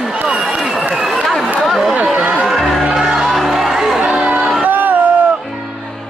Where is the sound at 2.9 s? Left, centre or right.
Centre.